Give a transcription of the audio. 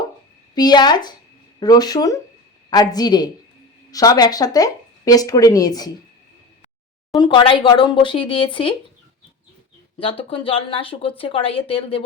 পেঁয়াজ, রসুন আর জিরে সব একসাথে পেস্ট করে নিয়েছি। এখন কড়াই গরম বসিয়ে দিয়েছি। যতক্ষণ জল না শুকোচ্ছে কড়াইয়ে তেল দেব।